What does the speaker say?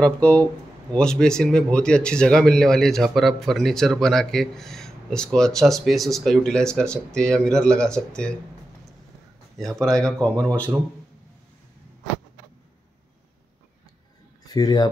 आपको wash basin में बहुत ही अच्छी जगह मिलने वाली है, जहाँ पर आप फर्नीचर बना के उसको अच्छा स्पेस उसका यूटिलाइज़ कर सकते हैं या मिरर लगा सकते हैं। यहाँ पर आएगा कॉमन वॉशरूम। फिर यहाँ।